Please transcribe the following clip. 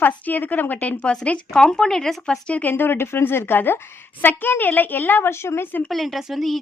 First இயருக்கு நமக்கு 10%. Compound interest first இயருக்கு எந்த ஒரு டிஃப்ரென்ஸும் இருக்காது. செகண்ட் இயரில் எல்லா வருஷமுமே சிம்பிள் இன்ட்ரெஸ்ட் வந்து.